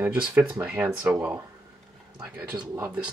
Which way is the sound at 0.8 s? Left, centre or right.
Centre.